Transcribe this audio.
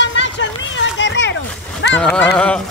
Macho es mío, el guerrero. Vamos, vamos.